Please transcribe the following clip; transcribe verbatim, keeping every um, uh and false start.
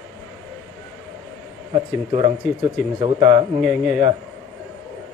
A chim tur ang chi chu chim zo ta nge nge a.